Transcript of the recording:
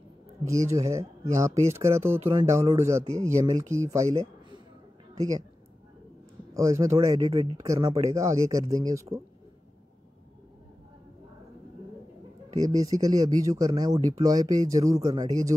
ये जो है यहाँ पेस्ट करा तो तुरंत डाउनलोड हो जाती है, YAML की फ़ाइल है, ठीक है। और इसमें थोड़ा एडिट वेडिट करना पड़ेगा, आगे कर देंगे उसको। तो ये बेसिकली अभी जो करना है वो डिप्लॉय पे ज़रूर करना है, ठीक है। जो।